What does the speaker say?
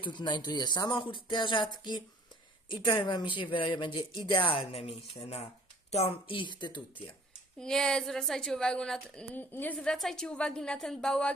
Tu znajduję samochód strażacki i to chyba mi się wydaje będzie idealne miejsce na tą instytucję. Nie zwracajcie uwagi na ten bałagan.